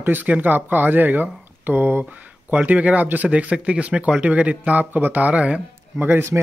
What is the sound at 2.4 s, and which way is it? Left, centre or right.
Speech, right.